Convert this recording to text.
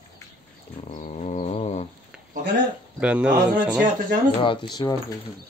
Oo. Bak hele. Ben ne dedim Ağzına bir şey sana? Ya atacağınız mı? ateşi var.